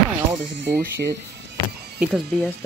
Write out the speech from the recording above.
All this bullshit. Because BS.